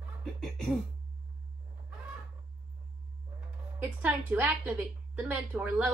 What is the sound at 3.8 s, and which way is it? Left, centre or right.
A woman's voice, centre.